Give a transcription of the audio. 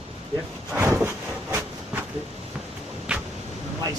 Yep.